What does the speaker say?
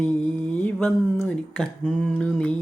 നീ വന്നൊരു കണ്ണു.